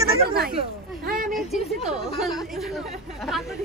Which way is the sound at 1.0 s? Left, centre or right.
Right.